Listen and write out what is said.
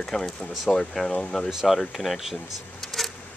Coming from the solar panel, another soldered connections.